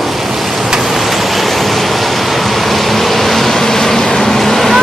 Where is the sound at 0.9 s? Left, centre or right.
Centre.